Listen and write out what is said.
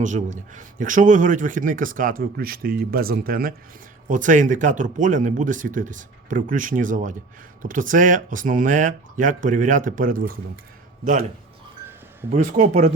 Живлення. Якщо вигорить вихідний каскад, ви включите її без антени, оцей індикатор поля не буде світитися при включеній заваді. Тобто це основне, як перевіряти перед виходом. Далі. Обов'язково перед